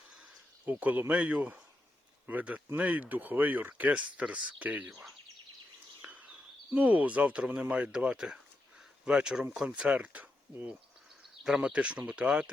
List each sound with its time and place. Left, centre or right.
0.6 s speech: right
6.1 s a sound: centre
6.7 s speech: centre